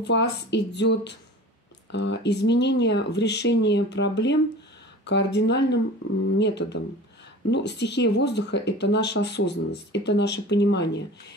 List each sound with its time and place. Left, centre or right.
0.0 s speech: left